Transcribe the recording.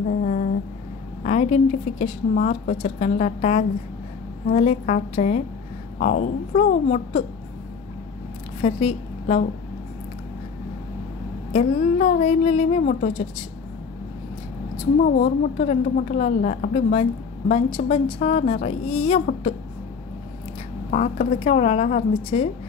அந்த identification mark வச்சுருக்கேன்ல, take, அதிலே காட்டுறேன். அவ்வளோ மொட்டு ஃபெர்ரி லவ் எல்லா ரெயின் லில்லியுமே மொட்டு வச்சிருச்சு. சும்மா ஒரு மொட்டு ரெண்டு மொட்டுலாம் இல்லை, அப்படியே பஞ்சு பஞ்சாக நிறைய மொட்டு. பார்க்குறதுக்கே அவ்வளோ அழகாக இருந்துச்சு.